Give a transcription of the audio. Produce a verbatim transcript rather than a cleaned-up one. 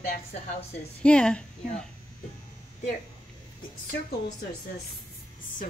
Backs of houses. Yeah. Yeah. They're, circles are just.